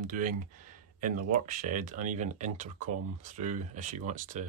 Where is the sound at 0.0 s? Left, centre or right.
Right.